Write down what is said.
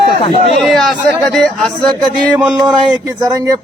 मी असं कधी म्हणलो नाही की जरांगे.